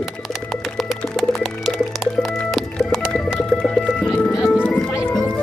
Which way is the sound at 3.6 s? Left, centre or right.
Centre.